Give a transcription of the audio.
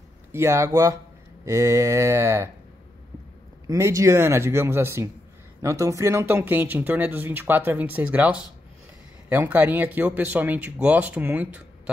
E água mediana, digamos assim. Não tão fria, não tão quente, em torno dos 24 a 26 graus. É um carinha que eu pessoalmente gosto muito, tá?